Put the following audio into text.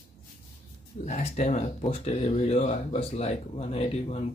Last time I posted a video, I was like 181.